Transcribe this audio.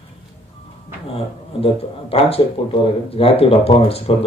அந்த pant shirt போட்டு வர காயத்ரியோட அப்பா நடிச்சிருப்பார்.